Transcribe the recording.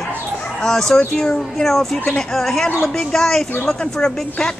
So if you can handle a big guy, if you're looking for a big pet,